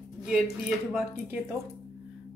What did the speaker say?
गेर दिए थे बाकी के तो।